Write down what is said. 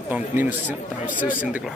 عطاهم 62، عطاهم 66 ديك.